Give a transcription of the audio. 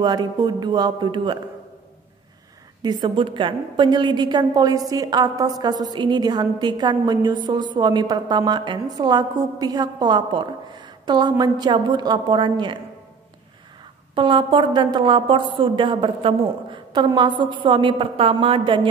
2022. Disebutkan, penyelidikan polisi atas kasus ini dihentikan menyusul suami pertama N selaku pihak pelapor telah mencabut laporannya. Pelapor dan terlapor sudah bertemu, termasuk suami pertama dan.